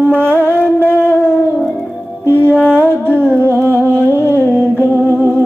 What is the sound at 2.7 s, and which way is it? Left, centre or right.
Music, right.